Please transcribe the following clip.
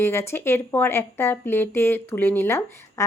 হয়ে গেছে। এরপর একটা প্লেটে তুলে নিলাম। আর